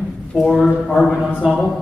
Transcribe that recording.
For our wind ensemble.